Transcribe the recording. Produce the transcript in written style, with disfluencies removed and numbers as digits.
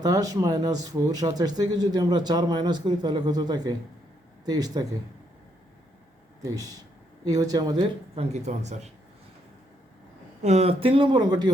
27 minus 4, 27 থেকে যদি আমরা 4 মাইনাস করি তাহলে কত থাকে? 23 থাকে, 23। এই হচ্ছে আমাদের কাঙ্ক্ষিত আনসার। 3 নম্বর অঙ্কটি।